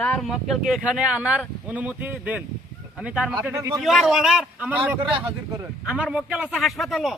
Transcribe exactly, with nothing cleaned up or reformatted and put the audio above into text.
তার মক্কেলকে এখানে আনার অনুমতি দেন। আমি তার মক্কেলকে কিছু your order. আমার মক্কেল হাজির করেন। আমার মক্কেল আছে হাসপাতাল।